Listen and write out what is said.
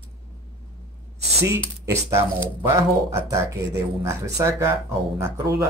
Si estamos bajo ataque de una resaca o una cruda.